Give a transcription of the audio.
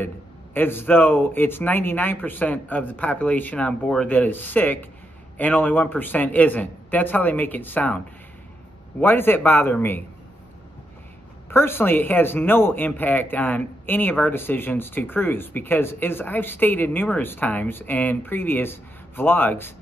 As though it's 99% of the population on board that is sick and only 1% isn't. That's how they make it sound. Why does that bother me? Personally, it has no impact on any of our decisions to cruise because, as I've stated numerous times in previous vlogs,